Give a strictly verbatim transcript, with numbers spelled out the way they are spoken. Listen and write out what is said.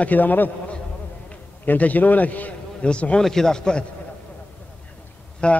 إذا مرضت، ينتشلونك، ينصحونك إذا أخطأت.